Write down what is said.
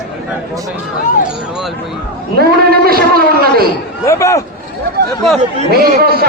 3 నిమిషములు ఉన్నది. మీకు.